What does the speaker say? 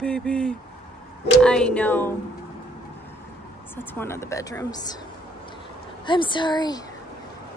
Baby. I know. So that's one of the bedrooms. I'm sorry.